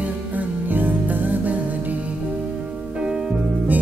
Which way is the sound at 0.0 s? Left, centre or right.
Right.